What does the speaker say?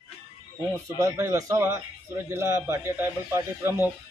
હું સુભાષભાઈ વસાવા, સુરત જિલ્લા ભારતીય ટ્રાઇબલ પાર્ટી પ્રમુખ.